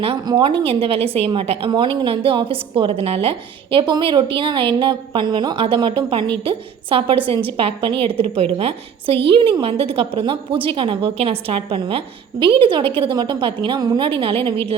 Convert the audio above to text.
நான் மார்னிங் எந்த வேலையும் செய்ய மாட்டேன். மார்னிங் நான் வந்து ஆஃபீஸ்க்கு போகிறதுனால எப்போவுமே ரொட்டீனாக நான் என்ன பண்ணுவேனோ அதை மட்டும் பண்ணிவிட்டு சாப்பாடு செஞ்சு பேக் பண்ணி எடுத்துகிட்டு போயிடுவேன். ஸோ ஈவினிங் வந்ததுக்கப்புறம் தான் பூஜைக்கான ஒர்க்கே நான் ஸ்டார்ட் பண்ணுவேன். வீடு துடைக்கிறது மட்டும் பார்த்தீங்கன்னா முன்னாடி நாளே நான் வீடு.